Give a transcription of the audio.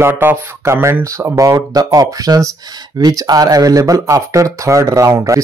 Lot of comments about the options which are available after third round.